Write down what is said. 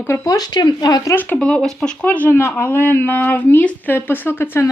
Укрпошті. Трошки було ось пошкоджено, але на вміст посилка це.